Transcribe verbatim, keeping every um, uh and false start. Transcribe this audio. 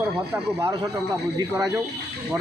ଭତ୍ତାକୁ ବାରଶହ ଟଙ୍କା ବୃଦ୍ଧି କରାଯାଉ।